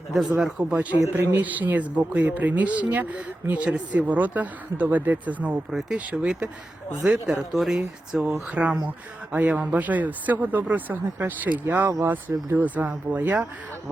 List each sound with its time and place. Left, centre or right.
0.3 s speech: centre
8.4 s speech: centre